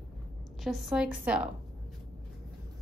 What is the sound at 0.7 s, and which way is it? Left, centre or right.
Speech, centre.